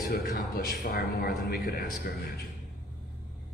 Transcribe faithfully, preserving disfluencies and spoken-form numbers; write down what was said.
To accomplish far more than we could ask or imagine.